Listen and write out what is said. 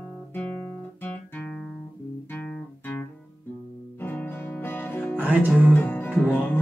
I don't want.